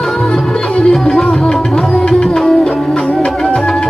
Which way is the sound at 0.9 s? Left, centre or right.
Centre.